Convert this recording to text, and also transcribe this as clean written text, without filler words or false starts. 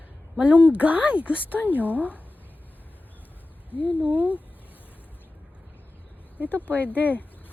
Malunggay! Gusto nyo? Ayan oh. Ito pwede.